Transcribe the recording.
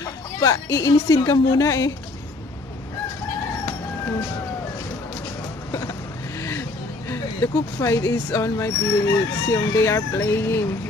Pa, iinisin ka muna eh. The cook fight is on my village. Yung they are playing.